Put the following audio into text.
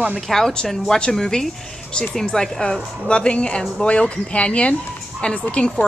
On the couch and watch a movie. She seems like a loving and loyal companion and is looking for